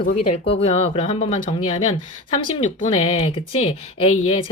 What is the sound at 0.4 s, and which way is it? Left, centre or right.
Speech, centre.